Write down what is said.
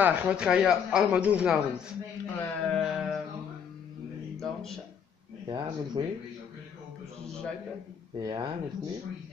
Wat ga je allemaal doen vanavond? Dansen. Ja, wat nog meer? Zuipen. Ja, wat nog meer?